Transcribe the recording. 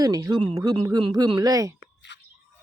นี่หึมหึมหึมหึมเลย